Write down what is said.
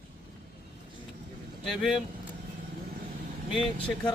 Jai Bhim. Me Shekhar.